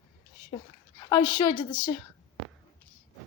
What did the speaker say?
Şu. Ay şu acıdı şu.